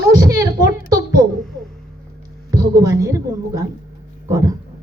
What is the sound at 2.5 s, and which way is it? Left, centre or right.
A woman's voice, centre.